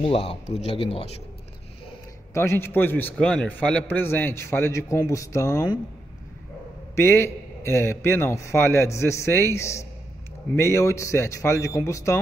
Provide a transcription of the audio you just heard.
Vamos lá para o diagnóstico. Então a gente pôs o scanner, falha presente, falha de combustão, P não, falha 16687, falha de combustão.